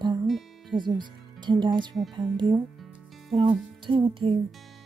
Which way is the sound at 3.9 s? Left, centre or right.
Centre.